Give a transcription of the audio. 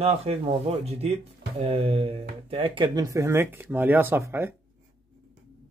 ناخذ موضوع جديد. تأكد من فهمك مال يا صفحة.